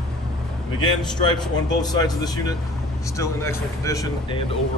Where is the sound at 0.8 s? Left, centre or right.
Centre.